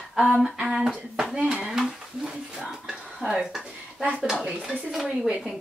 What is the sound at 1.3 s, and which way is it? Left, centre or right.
Speech, right.